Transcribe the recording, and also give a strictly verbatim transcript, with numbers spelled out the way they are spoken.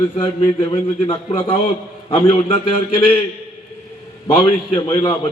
साहेब, मी, देवेंद्रजी नागपुरात आहोत. आम्ही योजना तयार केली. बावीसशे महिला.